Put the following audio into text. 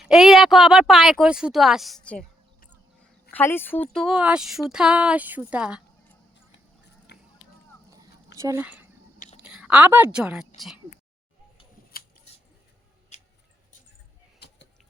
এই দেখো আবার পায়ে করে সুতো আসছে, খালি সুতো আর সুতা আর সুতা। চলো আবার জড়াচ্ছে।